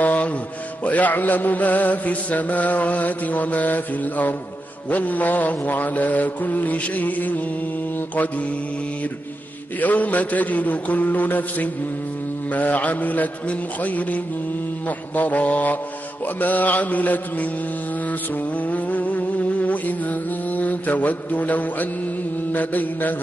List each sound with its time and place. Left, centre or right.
0.0 s mantra: left
0.8 s chant: left
9.8 s chant: left
18.6 s mantra: left
22.5 s chant: left